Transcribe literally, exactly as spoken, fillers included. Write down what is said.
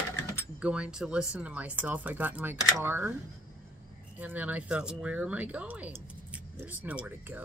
going to listen to myself. I got in my car and then I thought, where am I going? There's nowhere to go.